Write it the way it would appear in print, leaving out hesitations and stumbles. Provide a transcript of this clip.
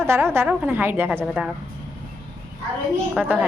দাঁড়াও দাঁড়াও, ওখানে হাইট দেখা যাবে, দাঁড়াও। কত?